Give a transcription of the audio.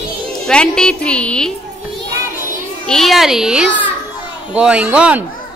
23 year is going on.